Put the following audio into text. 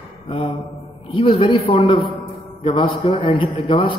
He was very fond of Gavaskar, and